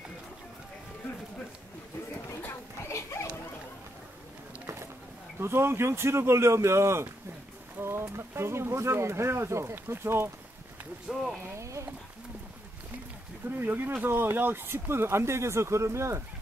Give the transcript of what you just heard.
더 좋은 경치를 보려면 조금 고생을 해야죠. 그렇죠? 그렇죠. 그리고 여기에서 약 10분 안 되게서 걸으면.